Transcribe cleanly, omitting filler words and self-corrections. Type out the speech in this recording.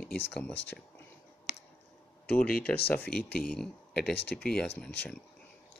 Is combusted. 2 liters of ethene at STP as mentioned.